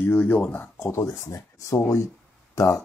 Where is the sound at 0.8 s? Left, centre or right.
Left.